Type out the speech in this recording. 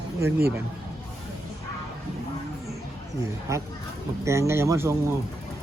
เอิ้นนี่บัด นี่ผักบักแตงก็ยังมาส่ง